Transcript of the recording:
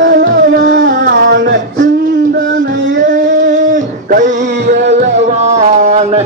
கையளவான சிந்தனையே, கையளவான.